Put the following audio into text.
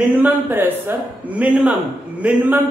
Minimum pressure, minimum.